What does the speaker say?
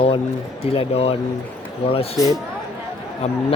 นธีรดลวรชิต อำนาจ